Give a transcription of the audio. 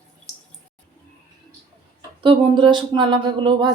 তো বন্ধুরা, শুকনো লঙ্কাগুলো।